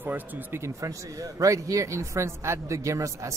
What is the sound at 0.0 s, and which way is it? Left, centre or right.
Speech, right.